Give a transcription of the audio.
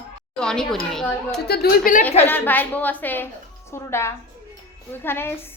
অনই করি নাই। তুই তো দুই প্লেট এখানে আর ভাইয়ের বউ আছে সুরুডা ওইখানে।